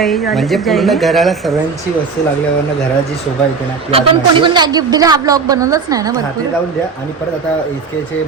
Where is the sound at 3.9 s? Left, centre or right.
Centre.